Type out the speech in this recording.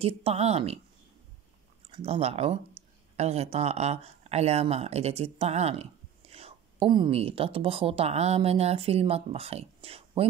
الطعام. تضع الغطاء على مائدة الطعام. أمي تطبخ طعامنا في المطبخ.